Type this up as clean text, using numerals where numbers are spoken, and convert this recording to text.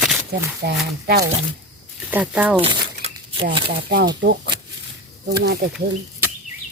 จำตาเต้าอัน ตาเต้า ตาเต้าตกลงมาแต่ถึง